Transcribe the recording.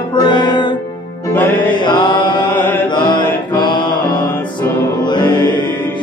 Prayer, may I thy consolation.